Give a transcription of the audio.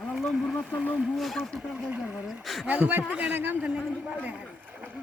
লম্বুর বাচ্চা লম্বু কত তাড়াতাড়ি করে। হ্যাঁ, বাড়িতে গামছা নিয়ে কিন্তু পাল্টে।